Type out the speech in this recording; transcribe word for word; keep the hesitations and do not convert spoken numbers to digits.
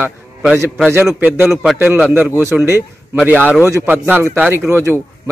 ప్రజ ప్రజలు పెద్దలు పట్టణులు అందరు కూర్చుండి మరి ఆ రోజు పద్నాలుగు తారీఖు రోజు.